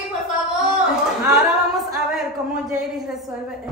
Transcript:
Por favor. Ahora vamos a ver cómo Jayri resuelve.